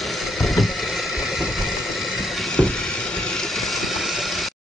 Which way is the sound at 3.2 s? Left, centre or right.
Centre.